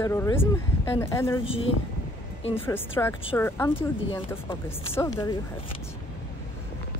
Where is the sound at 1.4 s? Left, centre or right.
Centre.